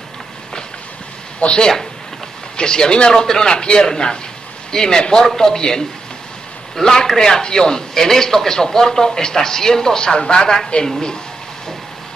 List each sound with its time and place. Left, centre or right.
1.4 s speech: left
2.5 s a man's voice: left